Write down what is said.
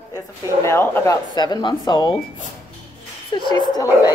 Is a female, about 7 months old, so she's still a baby.